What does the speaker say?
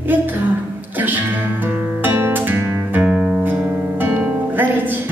Je to ťažké veriť.